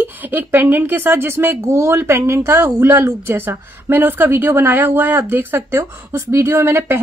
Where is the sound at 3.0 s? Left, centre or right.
Right.